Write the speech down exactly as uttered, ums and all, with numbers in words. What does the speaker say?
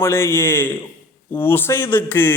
உசைதுக்கு.